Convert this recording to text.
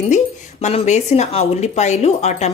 మనం వేసిన ఆ ఉల్లిపాయలు, ఆ